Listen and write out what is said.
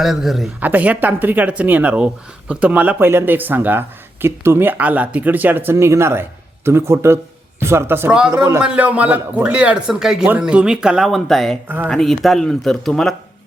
मळ्यात घर आहे. आता ह्या तांत्रिक अडचणी येणार हो. फक्त मला पहिल्यांदा एक सांगा की तुम्ही आला, तिकडची अडचण निघणार आहे. तुम्ही खोटं स्वार्थासाठी खोटं प्रॉब्लेम म्हणल्यावर मला कुठली अडचण काही घेणं नाही. पण तुम्ही कलावंत आहे आणि इथं आल्यानंतर तुम्हाला.